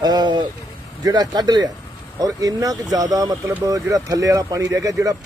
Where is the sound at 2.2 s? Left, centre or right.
Right.